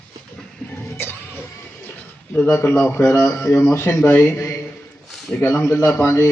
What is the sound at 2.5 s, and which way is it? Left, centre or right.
Speech, left.